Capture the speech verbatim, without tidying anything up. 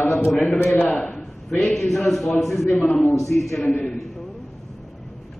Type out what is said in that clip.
దాదాపు రెండు వేల fake insurance policies ని మనము సీజ్ చేయడం జరిగింది.